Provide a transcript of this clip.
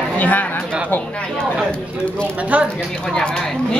นี่5นะ 6 แบทเทิล ยังมีคนอยากได้